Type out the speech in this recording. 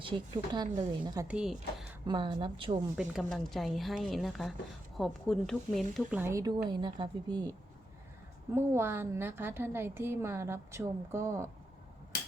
ชิกทุกท่านเลยนะคะที่มารับชมเป็นกำลังใจให้นะคะ ขอบคุณทุกเม้นท์ทุกไลค์ด้วยนะคะพี่ๆเมื่อวานนะคะท่านใดที่มารับชมก็